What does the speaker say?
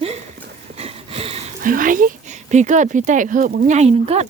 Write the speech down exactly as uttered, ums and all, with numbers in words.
ไว้ไว้พี่เกิดพี่แตกเหอะบักใหญ่หนึ่งเกิด